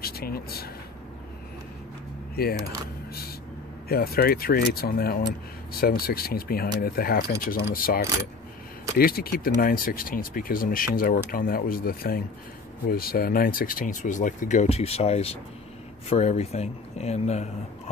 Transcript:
Sixteenths. Yeah, 3/8 on that one. 7/16 behind it. The half inches on the socket. I used to keep the 9/16 because the machines I worked on, that was the thing. Was 9/16 was like the go-to size for everything. And